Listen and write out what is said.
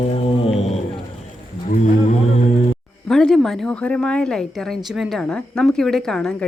വളരെ മനോഹരമായ light arrangement ആണ് നമുക്കിവിടെ കാണാൻ.